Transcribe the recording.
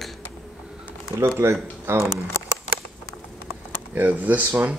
They look like yeah, this one.